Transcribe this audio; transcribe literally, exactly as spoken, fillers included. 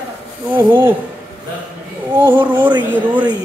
ओहो ओहो, रो रही है, रो रही है।